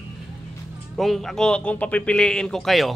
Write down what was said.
Kung papipiliin ko kayo,